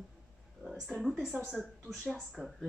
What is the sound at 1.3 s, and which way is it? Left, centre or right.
Speech, right.